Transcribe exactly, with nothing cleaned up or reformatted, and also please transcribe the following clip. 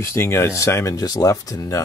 Interesting. Uh, Yeah. Simon just left, and uh,